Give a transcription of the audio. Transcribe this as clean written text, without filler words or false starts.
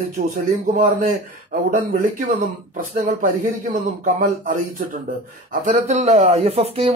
സലീം കുമാറിനെ ഉടൻ വിളിക്കുമെന്നും പ്രശ്നങ്ങൾ പരിഹരിക്കുമെന്നും കമൽ അറിയിച്ചിട്ടുണ്ട്. അത്തരത്തിൽ IFFK.